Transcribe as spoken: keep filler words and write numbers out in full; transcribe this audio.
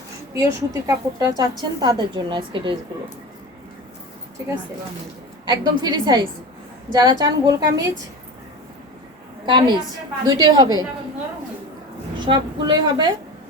Pure সুতির কাপড়টা চাচ্ছেন তাদের জন্য আজকে ড্রেসগুলো, ঠিক আছে? একদম ফ্রি সাইজ। যারা চান গোল কামিজ, কামিজ দুইটাই হবে, সবগুলোই হবে।